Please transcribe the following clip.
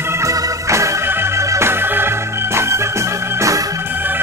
(no speech)